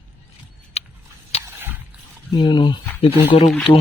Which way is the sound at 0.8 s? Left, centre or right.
Left.